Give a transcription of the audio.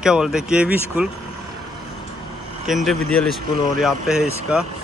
क्या बोलते हैं, KV school, Kendriya Vidyalaya school. और यहाँ पे है इसका।